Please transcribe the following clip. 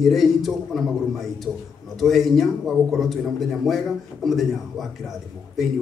Mĩthiĩre itũ ona magũrũ maitũ, na ũtũhe hinya wa gũkorwo twĩna mũthenya mwega na mũthenya wa kĩrathimo thĩinĩ.